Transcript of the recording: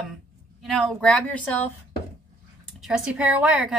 You know, grab yourself a trusty pair of wire cutters.